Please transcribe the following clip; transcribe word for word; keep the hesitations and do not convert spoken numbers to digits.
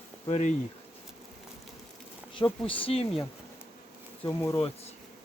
Переїхати. Що по сім'ям в цьому році?